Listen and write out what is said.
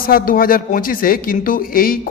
7/2025-এ কিন্তু এই